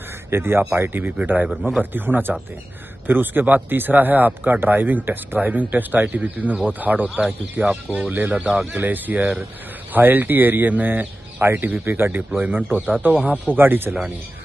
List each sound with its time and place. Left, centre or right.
0.3 s speech: right
11.4 s speech: right